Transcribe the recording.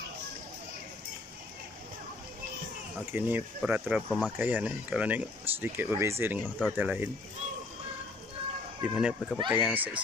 Okey, ni peraturan pemakaian. Kalau tengok sedikit berbeza dengan hotel-hotel lain. Di mana pakai pakaian seksi.